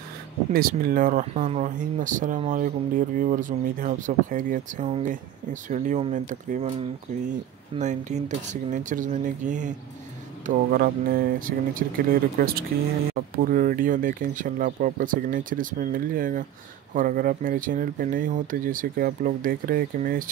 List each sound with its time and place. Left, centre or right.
0.5 s speech: right
7.7 s speech: right